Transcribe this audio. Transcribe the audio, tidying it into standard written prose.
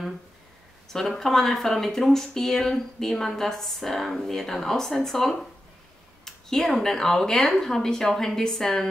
So, dann kann man einfach damit rumspielen, wie man das mir dann aussehen soll. Hier um den Augen habe ich auch ein bisschen